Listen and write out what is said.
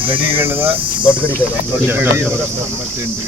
ಗಡಿಗಳ ದೊಡ್ಡ ಗಡಿ. ದೊಡ್ಡ ಗಡಿ 98.